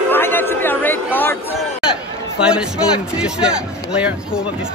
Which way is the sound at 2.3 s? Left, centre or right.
Centre.